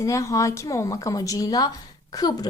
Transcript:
Hakim olmak amacıyla Kıbrıs.